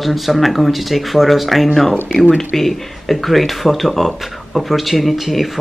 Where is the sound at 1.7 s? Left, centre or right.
Centre.